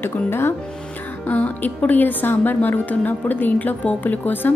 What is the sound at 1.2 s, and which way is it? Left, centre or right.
Speech, left.